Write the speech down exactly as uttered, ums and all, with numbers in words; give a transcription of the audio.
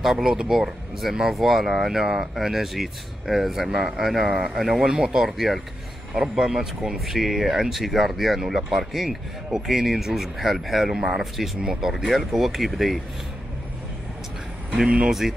Tableau de bord، زعما voilà أنا أنا جيت، آه، زعما أنا أنا هو الموتور ديالك. ربما تكون في شي عند شي gardien ولا parking وكاينين جوج بحال بحال وما عرفتيش الموتور ديالك، هو كيبدا luminosité.